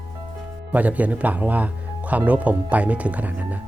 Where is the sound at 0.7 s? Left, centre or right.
Right.